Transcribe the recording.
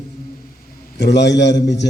കരുളായിൽ ആരംഭിച്ച.